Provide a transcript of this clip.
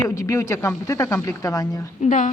Тебе у тебя вот это комплектование? Да.